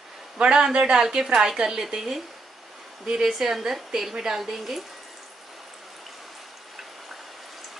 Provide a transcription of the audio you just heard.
वड़ा अंदर डाल के फ्राई कर लेते हैं। धीरे से अंदर तेल में डाल देंगे।